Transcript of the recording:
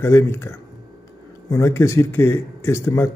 Académica. Bueno, hay que decir que este